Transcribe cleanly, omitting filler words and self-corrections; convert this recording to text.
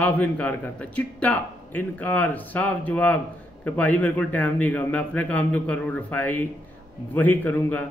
साफ इनकार करता, ਚਿੱਟਾ इनकार, साफ जवाब कि भाई, मेरे को टाइम नहीं है, मैं अपने काम जो करूँ रफाई वही करूँगा।